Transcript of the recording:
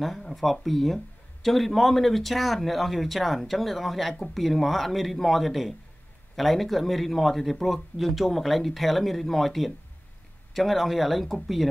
ណា for 2អញ្ចឹង read more មានវាច្រើនអ្នកនរគ្នាច្រើនអញ្ចឹងអ្នកទាំងអស់គ្នាអាច copy នឹងមកហើយអត់មាន read more ទៀតទេកន្លែងនេះគឺអត់មាន read more ទៀតទេព្រោះយើងចូលមកកន្លែង detail ហើយមាន read more ទៀតអញ្ចឹងអ្នកនរគ្នាឥឡូវ copy។